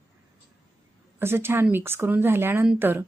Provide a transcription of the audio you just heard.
असं छान मिक्स करून झाल्यानंतर.